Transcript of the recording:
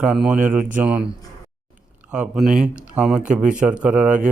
খান মনিরুজ্জামান। আপনি আমাকে বিচার করার আগে।